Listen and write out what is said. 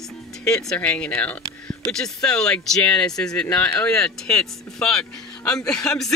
Tits are hanging out, which is so like Janice, is it not? Oh yeah, tits. Fuck. I'm